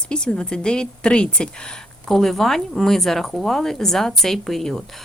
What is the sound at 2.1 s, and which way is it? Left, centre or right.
Speech, centre.